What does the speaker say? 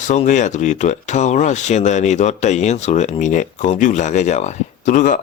ဆုံးခဲ့ရသူတွေအတွက်ထာဝရရှင်သန်နေသောတပ်ရင်းဆိုတဲ့အမည်နဲ့ဂုဏ်ပြုလာခဲ့ကြပါတယ်။သူတို့က